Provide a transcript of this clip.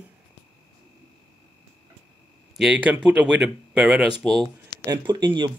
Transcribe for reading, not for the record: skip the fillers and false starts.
Yeah, you can put away the Beretta as well and put in your